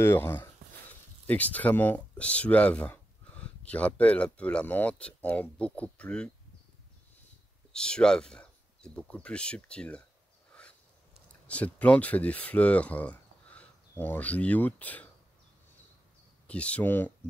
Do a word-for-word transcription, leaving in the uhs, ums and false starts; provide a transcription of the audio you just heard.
Extrêmement suave qui rappelle un peu la menthe en beaucoup plus suave et beaucoup plus subtile. Cette plante fait des fleurs en juillet-août qui sont